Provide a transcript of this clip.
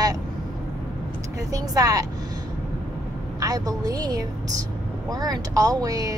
The things that I believed weren't always